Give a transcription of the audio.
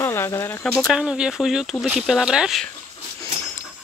Olha lá, galera. Acabou que a novia fugiu tudo aqui pela brecha.